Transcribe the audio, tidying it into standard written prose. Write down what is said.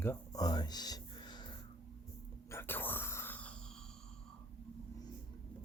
아이씨. 이렇게 확.